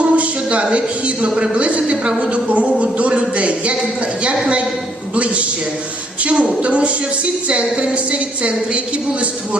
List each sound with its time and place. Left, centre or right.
0.0 s a sound: right
1.4 s a woman's voice: right
5.1 s a woman's voice: right